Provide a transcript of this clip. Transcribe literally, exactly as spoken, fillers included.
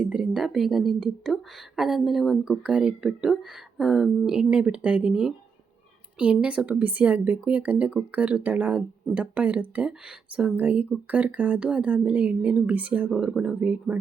ಇದ್ರಿಂದ ಬೇಗ ನೆಂದಿತ್ತು. ಅದಾದಮೇಲೆ ಒಂದು ಕುಕ್ಕರ್ ಇಟ್ಬಿಟ್ಟು ಎಣ್ಣೆ ಬಿಡ್ತಾಯಿದ್ದೀನಿ. ಎಣ್ಣೆ ಸ್ವಲ್ಪ ಬಿಸಿ ಆಗಬೇಕು, ಯಾಕಂದರೆ ಕುಕ್ಕರ್ ತಳ ದಪ್ಪ ಇರುತ್ತೆ. ಸೊ ಹಂಗಾಗಿ ಕುಕ್ಕರ್ ಕಾದು ಅದಾದಮೇಲೆ ಎಣ್ಣೆನೂ ಬಿಸಿ ಆಗೋವರೆಗೂ ನಾವು ವೇಟ್ ಮಾಡಿ.